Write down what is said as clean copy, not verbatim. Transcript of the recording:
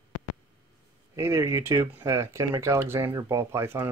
Hey there YouTube, Ken McAlexander, Ball Python.